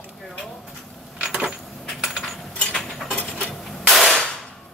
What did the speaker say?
볼게요.